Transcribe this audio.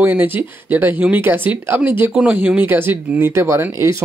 এনেছি, যেটা humic acid. আপনি যে কোনো হিউমিক অ্যাসিড নিতে পারেন এই।